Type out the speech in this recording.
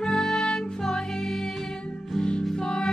Rang for him. For.